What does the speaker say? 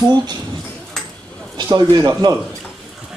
Voelt, sta je weer op nul.